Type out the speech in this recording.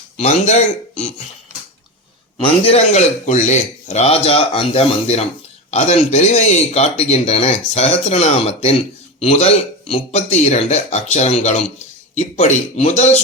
மந்திரங்களுக்குள்ளே ராஜா அந்த மந்திரம். அதன் பெருமையை காட்டுகின்றன சஹஸ்ரநாமத்தின் முதல் 32 அக்ஷரங்களும். இப்படி முதல்